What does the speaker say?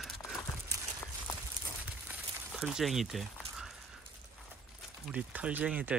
털쟁이들, 우리 털쟁이들.